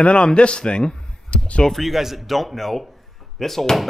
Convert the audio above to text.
And then on this thing, so for you guys that don't know, this old